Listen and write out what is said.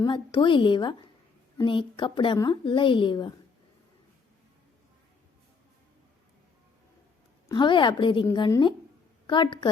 ધોઈ લેવા અને એક કપડામાં લઈ લેવા. હવે આપણે રીંગણને કટ.